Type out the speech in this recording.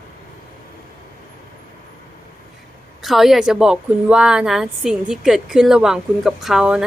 เขาอยากจะบอกคุณว่านะ สิ่งที่เกิดขึ้นระหว่างคุณกับเขานะ